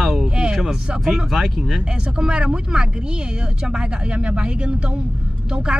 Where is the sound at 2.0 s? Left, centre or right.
Centre.